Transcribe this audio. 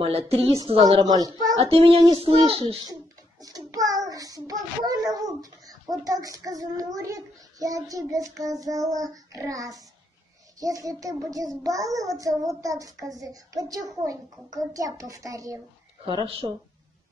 Три сказала нормально. А ты меня не слышишь. Спокойно, вот так сказал Нурик, я тебе сказала раз. Если ты будешь баловаться, вот так скажи, потихоньку, как я повторил. Хорошо.